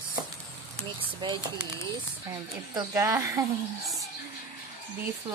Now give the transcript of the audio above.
Mixed veggies. And ito guys, beef.